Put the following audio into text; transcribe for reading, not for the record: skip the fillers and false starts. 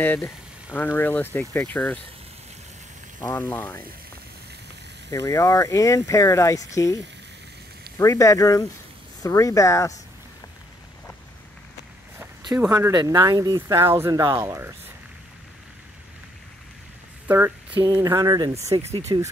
Unrealistic pictures online. Here we are in Paradise Cay. 3 bedrooms, 3 baths, $290,000. 1,362